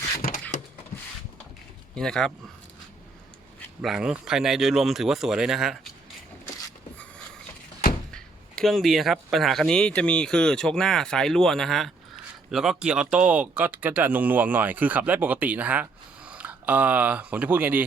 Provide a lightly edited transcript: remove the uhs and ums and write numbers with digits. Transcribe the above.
นี่นะครับ หลังภายในโดยรวมถือว่าสวยเลยนะฮะ เครื่องดีนะครับ ปัญหาคันนี้จะมีคือโช้คหน้าซ้ายรั่วนะฮะ แล้วก็เกียร์ออโต้ก็จะหน่วงๆหน่อย คือขับได้ปกตินะฮะ ผมจะพูดไงดี